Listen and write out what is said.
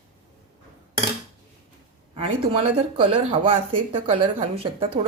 आणि तुम्हाला जर कलर हवा असेल तर कलर घालू शकता. थोडं.